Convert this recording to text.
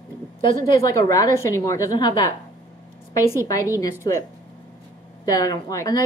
Doesn't taste like a radish anymore. It doesn't have that spicy bitiness to it that I don't like. And I